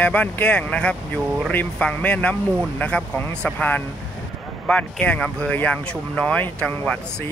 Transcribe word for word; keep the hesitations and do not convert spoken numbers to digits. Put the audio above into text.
บ้านแก้งนะครับ อยู่ริมฝั่งแม่น้ำมูลนะครับของสะพาน บ้านแก้งอำเภอยางชุมน้อยจังหวัดศรี